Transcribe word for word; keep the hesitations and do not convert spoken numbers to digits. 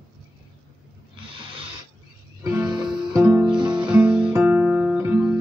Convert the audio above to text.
(no speech)